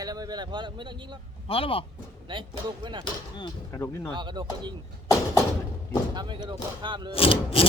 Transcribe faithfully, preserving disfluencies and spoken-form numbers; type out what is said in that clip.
แล้วไม่เป็นไรพอแล้วไม่ต้องยิงแล้ว พอแล้วบอก ไหนกระดกไว้น่ะ กระดกนิดหน่อย เอากระดกก็ยิงถ้าไม่กระดกก็ข้ามเลย